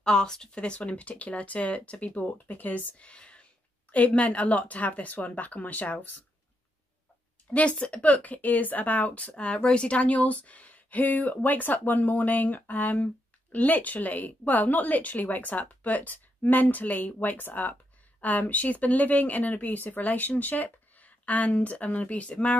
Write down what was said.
Asked for this one in particular to be bought because it meant a lot to have this one back on my shelves. This book is about Rosie Daniels, who wakes up one morning, literally, well, not literally wakes up, but mentally wakes up. She's been living in an abusive relationship and an abusive marriage.